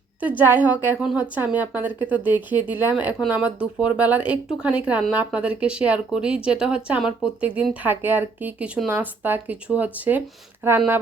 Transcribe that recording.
তো যাই হোক, এখন হচ্ছে আমি আপনাদেরকে তো দেখিয়ে দিলাম। এখন আমার দুপুরবেলার একটুখানি রান্না আপনাদেরকে শেয়ার করি, যেটা হচ্ছে আমার প্রত্যেক দিন থাকে আর কি, কিছু নাস্তা, কিছু হচ্ছে রান্না।